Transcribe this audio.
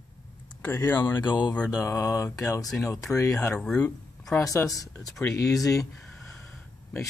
Okay, here I'm going to go over the Galaxy Note 3 how to root process. It's pretty easy. Make